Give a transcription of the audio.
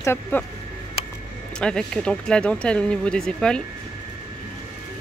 Top. Avec donc de la dentelle au niveau des épaules.